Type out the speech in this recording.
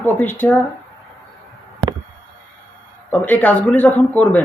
প্রতিষ্ঠা। তবে এই কাজগুলি যখন করবেন।